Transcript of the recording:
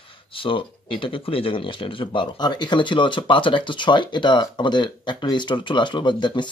So এটাকে খুলে এই জায়গায় নিয়ে আসলাম, এটা হচ্ছে 12। আর এখানে ছিল হচ্ছে 5 আর 1 তো 6, এটা আমাদের একটা রেজিস্টার চলে আসলো, বা that means.